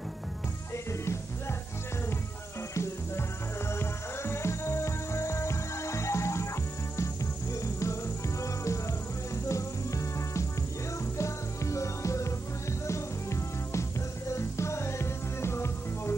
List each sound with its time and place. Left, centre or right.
2.7 s music: left